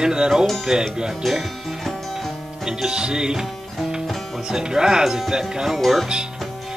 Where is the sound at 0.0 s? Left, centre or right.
Centre.